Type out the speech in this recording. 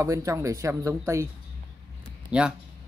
Bên trong để xem giống tây nha.